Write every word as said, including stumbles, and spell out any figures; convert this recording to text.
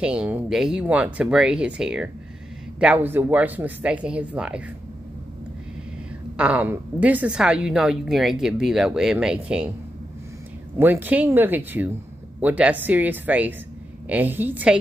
King that he want to braid his hair. That was the worst mistake in his life. Um, this is how you know you're gonna get beat up with M A King. When King look at you with that serious face and he take